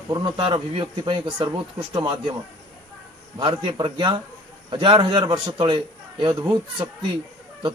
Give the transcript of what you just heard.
ପୂର୍ଣ୍ଣତାର ଅଭିବ୍ୟକ୍ତି ପାଇଁ ଏକ ସର୍ବୋତ୍କୃଷ୍ଟ ମାଧ୍ୟମ। ଭାରତୀୟ ପ୍ରଜ୍ଞା ହଜାର ହଜାର ବର୍ଷ ତଳେ ଏ ଅଦ୍ଭୁତ ଶକ୍ତି।